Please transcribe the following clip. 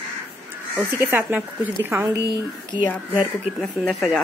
उसी के साथ मैं आपको कुछ दिखाऊंगी कि आप घर को कितना सुंदर सजा।